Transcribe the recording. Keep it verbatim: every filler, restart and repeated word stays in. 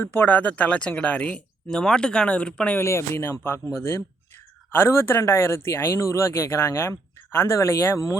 போடாத தலைச்சங்கடாரி. இந்த மாட்டுக்கான விற்பனை விலை அப்படின்னு நாம் பார்க்கும்போது அறுபத்தி ரெண்டாயிரத்தி ஐநூறுரூவா கேட்குறாங்க. அந்த விலையை மூணு.